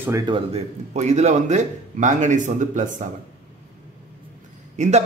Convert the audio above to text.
சொல்லிட்டு வருது. இப்போ இதுல வந்து மேங்கனீஸ் வந்து +7. இந்த